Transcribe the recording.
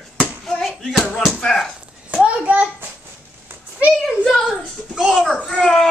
All right. You got to run fast. Okay. Speed Gonzales. Go over.